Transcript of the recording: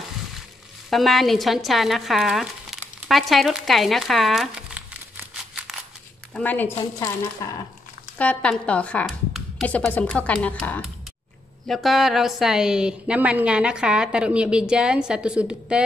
ประมาณ1ช้อนชานะคะ ป้าใช้รสไก่นะคะ ประมาณ1ช้อนชานะคะ ก็ตำต่อค่ะ ให้ส่วนผสมเข้ากันนะคะ แล้วก็เราใส่น้ำมันงานะคะ Taruh minyak bijan 1 sudu teh.